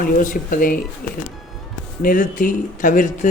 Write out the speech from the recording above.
யோசிப்பதை நிறுத்தி தவிர்த்து.